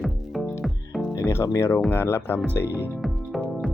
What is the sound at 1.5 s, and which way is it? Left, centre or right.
Speech, left.